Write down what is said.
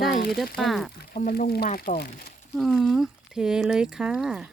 ได้อยู่เด้อป้า เขามันลงมาก่อน เทเลยค่ะ